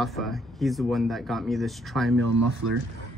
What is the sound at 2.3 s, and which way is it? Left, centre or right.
Speech, right.